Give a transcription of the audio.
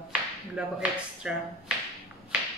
Wala ko extra.